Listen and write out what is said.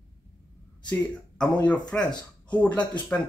See, among your friends who would like to spend